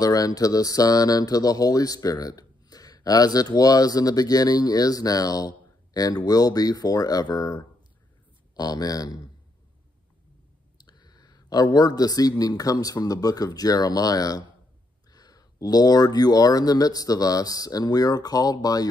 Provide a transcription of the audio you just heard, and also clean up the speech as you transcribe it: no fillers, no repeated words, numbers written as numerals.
And to the Son, and to the Holy Spirit, as it was in the beginning, is now, and will be forever. Amen. Our word this evening comes from the book of Jeremiah. Lord, you are in the midst of us, and we are called by